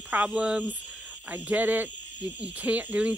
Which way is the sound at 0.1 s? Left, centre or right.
Centre.